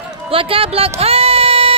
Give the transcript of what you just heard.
Block up, block up.